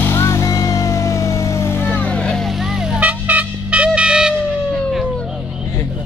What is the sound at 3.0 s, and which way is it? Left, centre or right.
Music, centre.